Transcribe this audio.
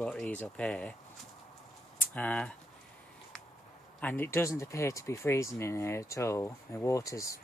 Got these up here, and it doesn't appear to be freezing in here at all. The water's